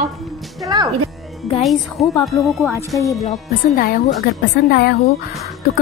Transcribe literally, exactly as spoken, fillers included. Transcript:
चलाओ। इधर guys, hope आप लोगों को आज का ये ब्लॉग पसंद आया हो। अगर पसंद आया हो तो।